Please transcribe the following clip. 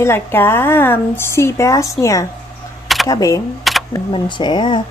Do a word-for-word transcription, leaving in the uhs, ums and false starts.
Đây là cá um, sea bass nha, cá biển. Mình sẽ.